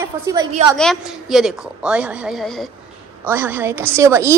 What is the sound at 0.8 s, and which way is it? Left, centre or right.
A woman's voice, centre.